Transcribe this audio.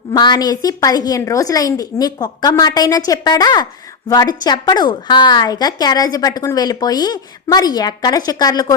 మానేసి 15 రోజులైంది, నీకొక్క మాటైనా చెప్పాడా? వాడు చెప్పడు. హాయిగా క్యారేజీ పట్టుకుని వెళ్ళిపోయి మరి ఎక్కడ షికార్లు.